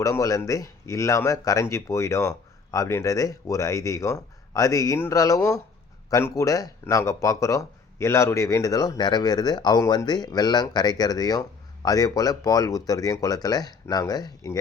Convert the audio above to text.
உடம்புலேருந்து இல்லாமல் கரைஞ்சி போயிடும் அப்படின்றது ஒரு ஐதீகம். அது இன்றளவும் கண்கூட நாங்கள் பார்க்குறோம். எல்லாருடைய வேண்டுதலும் நிறைவேறுது. அவங்க வந்து வெள்ளம் கரைக்கிறதையும் அதே போல் பால் ஊற்றுறதையும் குளத்தில் நாங்கள் இங்கே.